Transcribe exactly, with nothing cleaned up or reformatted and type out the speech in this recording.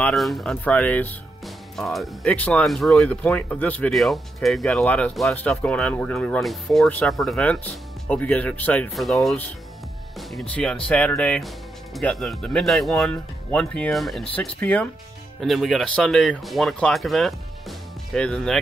Modern on Fridays. Uh, Ixalan's really the point of this video. Okay, we've got a lot of, a lot of stuff going on. We're gonna be running four separate events. Hope you guys are excited for those. You can see on Saturday, we got the, the midnight one, one P M and six P M And then we got a Sunday one o'clock event. Okay, then the next